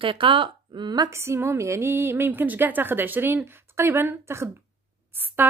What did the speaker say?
دقيقة maximum، يعني ما يمكنش كاع تاخذ 20، تقريبا تاخذ.